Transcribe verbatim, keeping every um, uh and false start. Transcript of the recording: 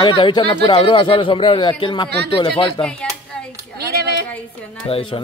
Esta bicha no es pura bruja, solo el sombrero de aquel más puntudo le falta. Mire, ve. Tradicional.